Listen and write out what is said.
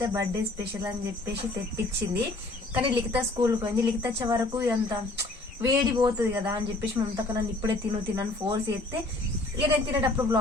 Birthday special అని చెప్పేసి తెప్పించింది. కానీ లిఖిత స్కూల్కి పోయింది. లిఖిత వచ్చే వరకు ఎంత వేడి పోతుంది కదా అని చెప్పేసి మమతక్క నన్ను ఇప్పుడే తిను తినని ఫోర్స్ చేస్తే ఇక నేను తినేటప్పుడు.